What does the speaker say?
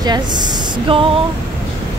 Just go.